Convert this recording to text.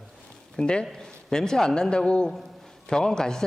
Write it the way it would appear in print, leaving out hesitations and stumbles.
근데 냄새 안 난다고 병원 가시지.